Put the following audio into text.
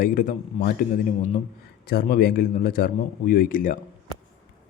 വൈകൃതം മാറ്റുന്നതിനുമൊന്നും ചർമ്മ ബാങ്കിൽ നിന്നുള്ള ചർമ്മം ഉപയോഗിക്കില്ല.